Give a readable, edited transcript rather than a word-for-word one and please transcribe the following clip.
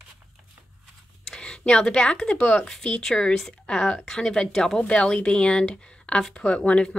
Now, the back of the book features kind of a double belly band. I've put one of